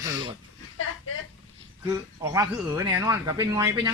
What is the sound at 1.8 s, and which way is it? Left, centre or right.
Speech, centre.